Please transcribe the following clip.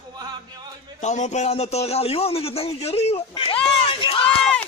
Estamos esperando a todos los galibones que están aquí arriba.